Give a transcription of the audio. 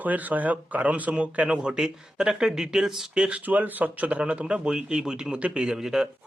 ক্ষয়ের সহায়ক কারণসমূহ কেন ঘটে, তার একটা ডিটেলস টেক্সচুয়াল স্বচ্ছ ধারণা তোমরা এই বইটির মধ্যে পেয়ে যাবে, যেটা।